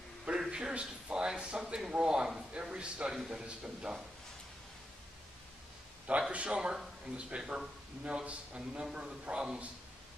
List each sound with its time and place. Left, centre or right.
0.5 s a man's voice: centre
6.0 s a man's voice: right